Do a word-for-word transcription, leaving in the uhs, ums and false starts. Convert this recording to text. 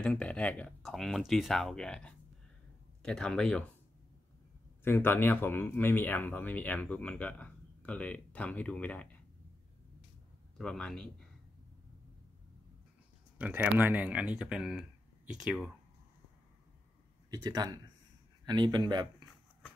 ตั้งแต่แรกอะของมนตรีซาวแก แกทำไว้อยู่ ซึ่งตอนเนี้ยผมไม่มีแอมป์พอไม่มีแอมป์ปุ๊บมันก็ก็เลยทำให้ดูไม่ได้ จะประมาณนี้ แถมหน่อยหนึ่งอันนี้จะเป็น อี คิว ดิจิตอล อันนี้เป็นแบบ